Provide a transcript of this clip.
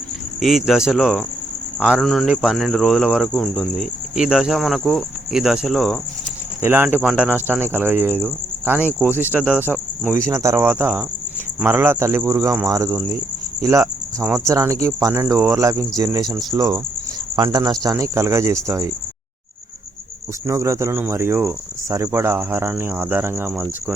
ఈ దశలో 6 నుండి 12 రోజుల వరకు ఉంటుంది. ఈ దశ మనకు ఈ దశలో ఎలాంటి పంట నష్టాన్ని కలగజేయదు. కానీ కోసిష్ట దశ ముగిసిన తర్వాత మరలా తల్లి పురుగుగా మారుతుంది. ఇలా సంవత్సరానికి 12 ఓవర్లాపింగ్ జనరేషన్స్లో పంట నష్టాన్ని కలగజేస్తాయి. ఉష్ణోగ్రతలను మరియు సరిపడా ఆహారాన్ని ఆధారంగా మలుచుకొని.